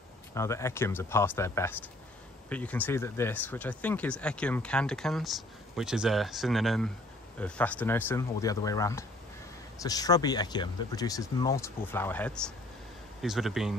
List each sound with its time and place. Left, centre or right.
0.3 s speech: centre